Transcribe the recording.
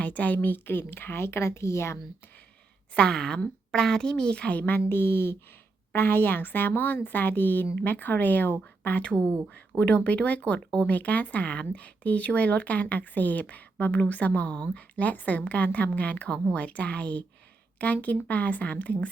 ายใจมีกลิ่นคล้ายกระเทียม 3. ปลาที่มีไขมันดี ปลาอย่างแซลมอน ซาร์ดีน แมคเคอเรล ปลาทู อุดมไปด้วยกรดโอเมก้า 3 ที่ช่วยลดการอักเสบ บำรุงสมอง และเสริมการทำงานของหัวใจ การกินปลา